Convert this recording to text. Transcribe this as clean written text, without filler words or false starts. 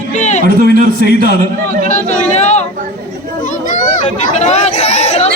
അടുത്ത വിന്നർ സെയ്ദാണ്.